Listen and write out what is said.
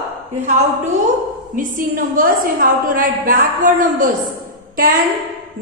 You have to missing numbers, you have to write backward numbers. 10,